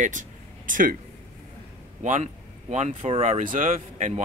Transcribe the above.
Get two. One for reserve and one.